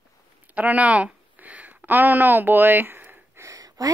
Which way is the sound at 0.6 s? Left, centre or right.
Right.